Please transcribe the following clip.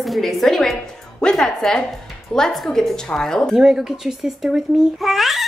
In 3 days. So anyway, with that said, let's go get the child. You want to go get your sister with me?